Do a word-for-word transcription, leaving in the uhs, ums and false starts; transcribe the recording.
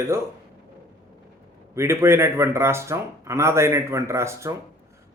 విడిపోయినటువంటి రాష్ట్రం, అనాథైనటువంటి రాష్ట్రం.